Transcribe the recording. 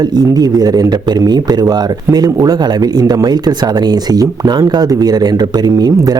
இந்திய வீரர் என்ற பெருமையை பெறுவார். மேலும் உலக அளவில் இந்த மைல்கல் சாதனையை செய்யும் நான்காவது வீரர் என்ற பெருமையும் விராட்.